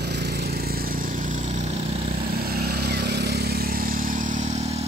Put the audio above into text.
(no speech)